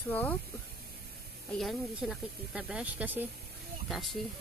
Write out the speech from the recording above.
Wolf. Ayan, hindi siya nakikita, besh, kasi.